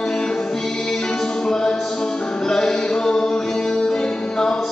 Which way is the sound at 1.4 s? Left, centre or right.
Centre.